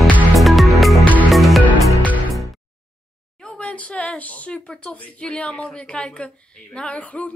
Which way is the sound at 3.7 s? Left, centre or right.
Left.